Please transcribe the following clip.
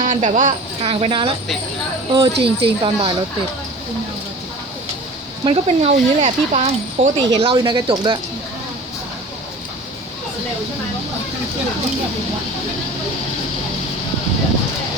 านแบบว่าห่างไปนานแล้ว ติด เออจริง ๆ ตอนบ่ายรถติด มันก็เป็นเงาอย่างนี้แหละพี่ปัง ปกติเห็นเราอยู่ในกระจกด้วย เร็วใช่ไหม